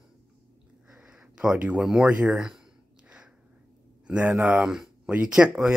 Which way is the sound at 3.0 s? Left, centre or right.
Centre.